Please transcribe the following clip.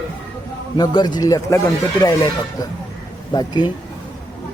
नगर जिल्ह्यातला गणपती राहिलाय फक्त, बाकी.